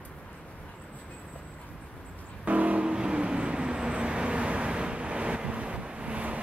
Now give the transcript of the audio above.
(no speech)